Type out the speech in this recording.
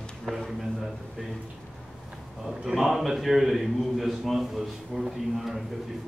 Recommend that to pay. The amount of material that he moved this month was 1,454.